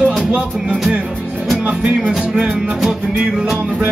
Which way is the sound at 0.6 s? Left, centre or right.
Centre.